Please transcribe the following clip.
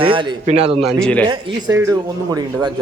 പിന്നെ അതൊന്ന് 5 അല്ലേ? ഈ സൈഡ് ഒന്നും കൂടി ഉണ്ട്.